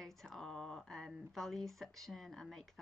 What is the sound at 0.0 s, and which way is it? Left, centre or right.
A woman's voice, centre.